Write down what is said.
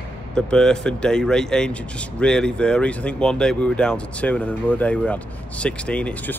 The berth and day rate range, it just really varies. I think one day we were down to 2 and then another day we had 16. It's just